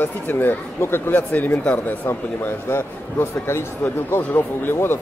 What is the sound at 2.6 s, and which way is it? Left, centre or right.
A man's voice, left.